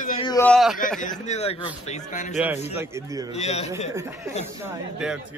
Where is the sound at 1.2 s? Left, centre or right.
Centre.